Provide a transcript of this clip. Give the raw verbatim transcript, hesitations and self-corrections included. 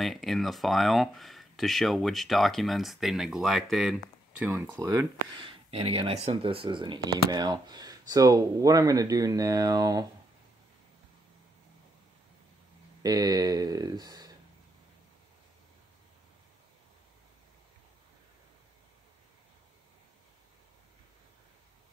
In the file to show which documents they neglected to include. And again, I sent this as an email. So what I'm gonna do now is